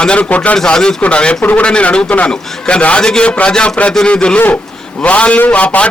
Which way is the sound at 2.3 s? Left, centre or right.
Left.